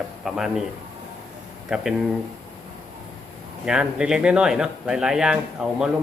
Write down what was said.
ประมาณนี้ ก็เป็น งานเล็กๆน้อยๆเนาะหลายๆอย่างเอามารวม